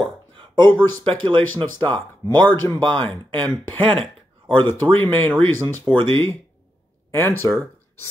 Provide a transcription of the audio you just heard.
Overspeculation of stock, margin buying, and panic are the three main reasons for the answer.